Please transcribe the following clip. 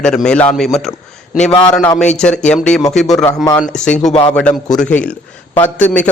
மேலாண்மை மற்றும் நிவாரண அமைச்சர் MD Mohibur Rahman சிங்குவாவிடம் கூறுகையில், 10 மிக